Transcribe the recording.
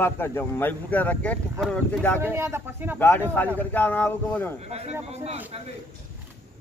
बात कर, जब मैं के रख के ऊपर उठ के जाके गाड़ी खाली करके आना आपको बोले। पसीना पसीना।